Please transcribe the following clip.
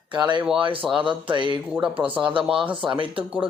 கலைவாய் சாதத்தை கூட பிரசாதமாக சமைத்து.